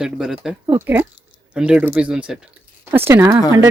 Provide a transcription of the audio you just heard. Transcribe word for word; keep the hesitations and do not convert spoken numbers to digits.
Set ಬರುತ್ತೆ. Okay. Hundred rupees ಒಂದು set. ಅಷ್ಟೇನಾ? ಹಂಡ್ರೆಡ್.